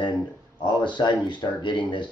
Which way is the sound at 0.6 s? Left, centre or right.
Left.